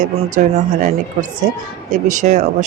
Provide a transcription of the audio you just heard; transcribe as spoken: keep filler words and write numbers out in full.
এবং যৌন হয়রানি করছে। এ বিষয়ে অবশ্য।